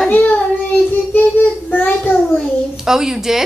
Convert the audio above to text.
I already did my toys. Oh, you did?